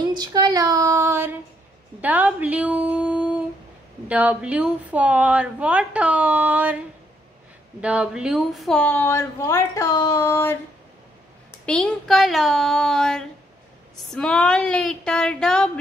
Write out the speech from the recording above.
Orange color. W. W for water. W for water. Pink color. Small letter W.